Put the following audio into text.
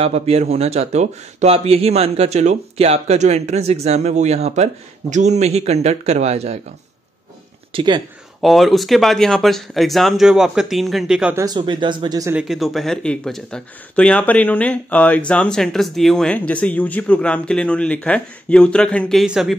आप अपीयर होना चाहते हो तो आप यही मानकर चलो कि आपका जो एंट्रेंस एग्जाम है वो यहाँ पर जून में ही कंडक्ट करवाया जाएगा, ठीक है। और उसके बाद यहाँ पर एग्जाम जो है वो आपका 3 घंटे का होता है, सुबह 10 बजे से लेकर दोपहर 1 बजे तक। तो यहाँ पर इन्होंने एग्जाम सेंटर्स दिए हुए हैं, जैसे यूजी प्रोग्राम के लिए इन्होंने लिखा है ये उत्तराखंड के ही सभी।